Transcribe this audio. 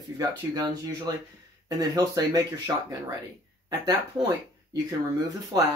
If you've got two guns usually, and then he'll say, make your shotgun ready. At that point, you can remove the flag.